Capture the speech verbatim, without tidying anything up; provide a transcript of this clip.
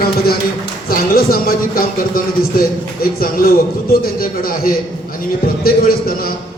मध्ये आणि चांगलं सामाजिक काम करताना दिसतंय. एक चांगलं वक्तृत्व त्यांच्याकडे आहे आणि मी प्रत्येक वेळेस त्यांना.